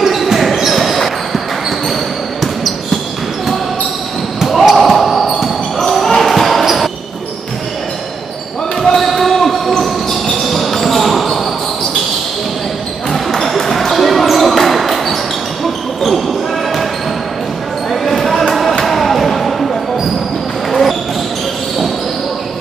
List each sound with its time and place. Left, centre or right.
0.0 s basketball bounce: centre
4.6 s basketball bounce: centre
6.6 s a sound: centre
8.8 s basketball bounce: centre
13.1 s basketball bounce: centre
18.0 s basketball bounce: centre
18.7 s a sound: centre